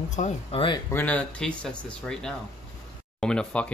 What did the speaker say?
Okay, all right, we're gonna taste test this right now. Moment of fucking.